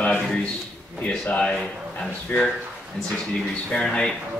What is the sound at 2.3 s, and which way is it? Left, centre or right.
Speech, left.